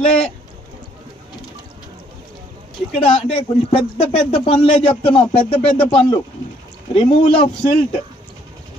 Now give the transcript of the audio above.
ఇక్కడ అంటే కొంచెం పెద్ద పెద్ద పనులే చెప్తున్నాం, పెద్ద పెద్ద పనులు. Removal of silt.